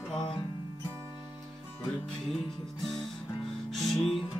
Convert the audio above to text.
On repeat. She.